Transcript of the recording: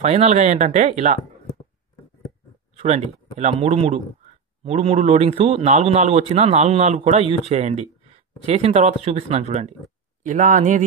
ఫైనల్గా ఏంటంటే ఇలా చూడండి, ఇలా 3 3 3 3 లోడింగ్స్, 4 4 వచ్చినా 4 4 కూడా యూజ్ చేయండి. చేసిన తర్వాత చూపిస్తున్నాను చూడండి. ఇలా అనేది.